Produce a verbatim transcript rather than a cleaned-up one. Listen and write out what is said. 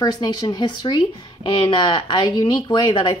First Nation history in a, a unique way that I